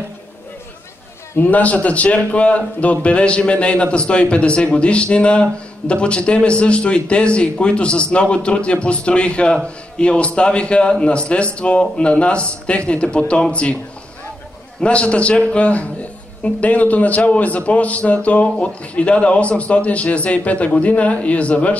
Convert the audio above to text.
Нашата черква, да отбележиме нейната 150 годишнина, да почетеме също и тези, които с много труд я построиха и я оставиха наследство на нас, техните потомци. Нашата черква, нейното начало е започнато от 1865 година и е завършено.